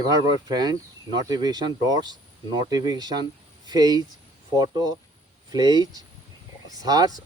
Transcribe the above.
Ever friend, notification dots, notification, page, photo, flash, search.